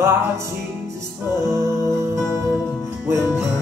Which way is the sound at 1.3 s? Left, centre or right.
Right.